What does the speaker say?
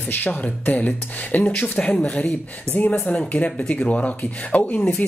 في الشهر الثالث انك شفت حلم غريب، زي مثلا كلاب بتجري وراكي، أو ان في.